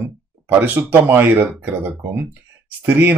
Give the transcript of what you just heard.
பரிசுத்தமாயிருக்கிறதற்கும் ஸ்திரீ.